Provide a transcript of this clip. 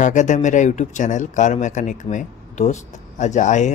स्वागत है मेरा YouTube channel car mechanic में। दोस्त आज आए।